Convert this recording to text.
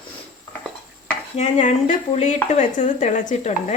ഞാൻ ഞണ്ട് പുളിയിട്ട് വെച്ചത് തിളച്ചിട്ടുണ്ട്.